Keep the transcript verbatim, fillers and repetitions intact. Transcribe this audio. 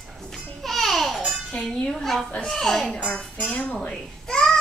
Hey. Can you help us find our family?